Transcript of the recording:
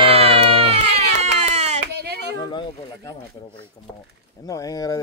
No lo hago por la cámara, pero porque como... No, en agradecimiento.